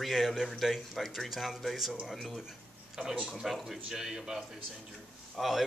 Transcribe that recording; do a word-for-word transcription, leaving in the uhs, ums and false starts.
Rehab every day, like three times a day, so I knew it. I will How much you talked to come back quick. Jay about this injury? Oh,